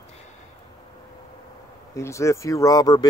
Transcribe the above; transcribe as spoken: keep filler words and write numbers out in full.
You can see a few robber bees.